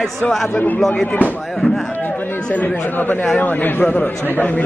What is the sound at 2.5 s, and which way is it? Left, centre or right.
A man's voice, left.